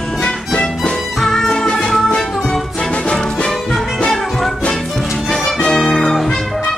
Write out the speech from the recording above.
I want the world to know nothing ever worries me.